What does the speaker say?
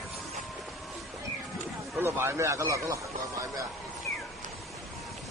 嗰度賣咩啊？嗰度賣咩啊？